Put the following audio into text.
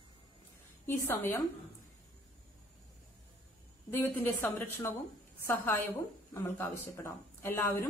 ഈ സമയം ദൈവത്തിന്റെ സംരക്ഷണവും സഹായവും നമ്മൾക്ക് ആവശ്യപ്പെടാം. എല്ലാവരും.